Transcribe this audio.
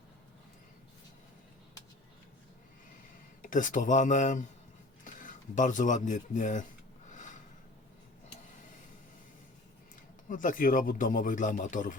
Testowane. Bardzo ładnie tnie. No, taki robot domowy dla amatorów.